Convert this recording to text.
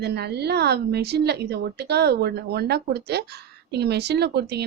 இதை நல்லா மெஷினில் இதை ஒட்டுக்கா ஒன்றா கொடுத்து நீங்கள் மெஷினில் கொடுத்தீங்கன்னா.